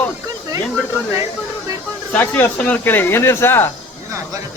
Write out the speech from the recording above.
ಏನ್ ಬಿಡ್ಕೊಂಡ್ರಿ? ಸಾಕ್ಷಿ ಹರ್ಷನವ್ರು ಕೇಳಿ, ಏನ್ ಹರ್ಷ?